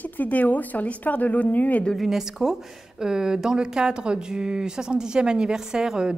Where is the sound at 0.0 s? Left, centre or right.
Left.